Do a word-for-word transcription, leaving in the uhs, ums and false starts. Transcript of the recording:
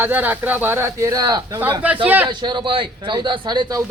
हजार अकरा बारा तेरा चौदाशे. चौदाशे रुपये चौदा साडे चौदा.